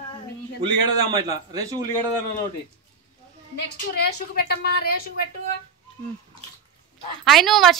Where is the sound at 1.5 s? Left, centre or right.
Centre.